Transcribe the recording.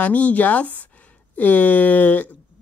Manillas.